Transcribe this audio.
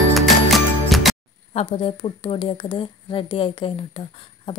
അപ്പോൾ ഇതേ പുട്ടുപൊടിയൊക്കെ ഇത് റെഡി ആയി കഴിഞ്ഞു കേട്ടോ. അപ്പോൾ.